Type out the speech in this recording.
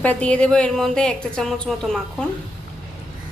এবার দিয়ে দেবো এর মধ্যে 1 চা চামচ মতো মাখন।